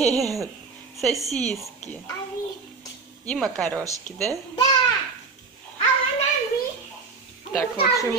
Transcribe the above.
Нет, сосиски. И макарошки, да? Да. Так, в общем,